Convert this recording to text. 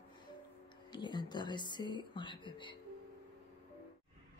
اللي intéressé مرحبا به.